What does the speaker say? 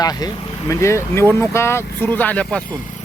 आहे. म्हणजे निवडणुका सुरू झाल्यापासून.